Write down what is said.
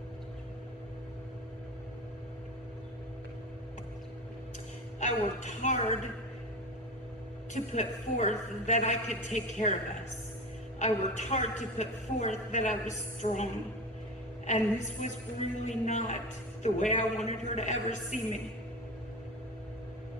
I worked hard to put forth that I could take care of us. I worked hard to put forth that I was strong. And this was really not the way I wanted her to ever see me.